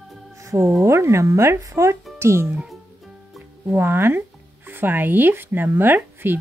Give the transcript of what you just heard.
4, number 14. 1, 5, number 15.